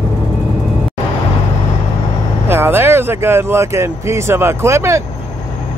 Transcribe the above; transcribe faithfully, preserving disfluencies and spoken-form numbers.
Now there's a good looking piece of equipment.